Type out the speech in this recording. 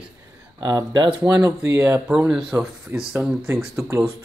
That's one of the problems of installing things too close.